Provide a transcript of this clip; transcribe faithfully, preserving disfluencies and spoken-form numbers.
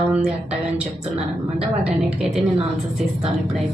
ఉంది అట్టగా అని చెప్తున్నారు అనమాట. వాటన్నిటికైతే నేను ఆన్సర్స్ ఇస్తాను ఇప్పుడైతే.